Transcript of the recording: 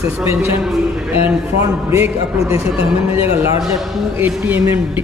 Suspension and front brake आप लोग देख सकते हैं हमें मिल जाएगा लार्जर 280 mm।